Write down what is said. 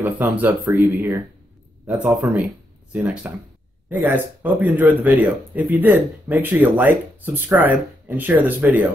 A thumbs up for Eevie here. That's all for me. See you next time. Hey guys, hope you enjoyed the video. If you did, make sure you like, subscribe, and share this video.